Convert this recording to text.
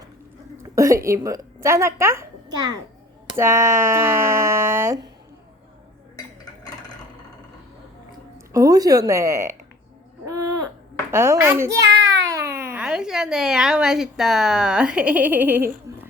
이거 짠 할까? 짠. 짠. 어우, 시원해. 아우, 맛있다. 아우, 시원해. 아우, 맛있다.